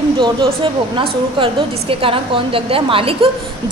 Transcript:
ज़ोर ज़ोर से भौंकना शुरू कर दो, जिसके कारण कौन जग जाए? मालिक।